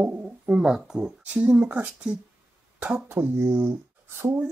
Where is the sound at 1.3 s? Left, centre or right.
Right.